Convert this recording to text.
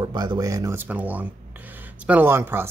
By the way, I know it's been a long process.